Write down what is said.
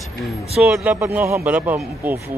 So lapha nxa uhamba lapha, Mpofu.